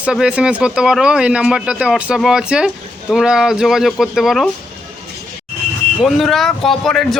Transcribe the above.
হোয়াটসঅ্যাপে SMS করতে পারো, এই নাম্বারটাতে হোয়াটসঅ্যাপও আছে, তোমরা যোগাযোগ করতে পারো। বন্ধুরা, কপারের।